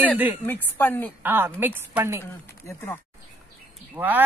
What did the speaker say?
Mix பண்ணி. Mix பண்ணி. எத்தனை?